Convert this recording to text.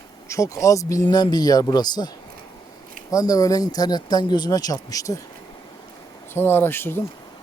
Çok az bilinen bir yer burası. Ben de böyle internetten gözüme çarpmıştı. Sonra araştırdım.